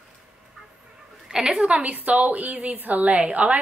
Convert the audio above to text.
And this is gonna be so easy to lay. All I